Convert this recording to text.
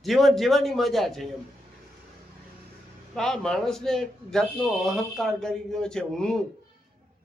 જીવન જીવવાની મજા છે એમ. આ માણસને એક જાતનો અહંકાર કરી ગયો છે. હું.